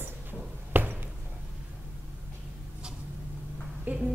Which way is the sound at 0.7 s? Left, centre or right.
Right.